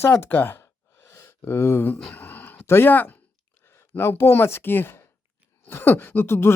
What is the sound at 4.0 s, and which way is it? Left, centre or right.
A woman's voice, left.